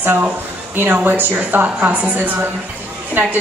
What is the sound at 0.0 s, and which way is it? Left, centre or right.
A woman's voice, right.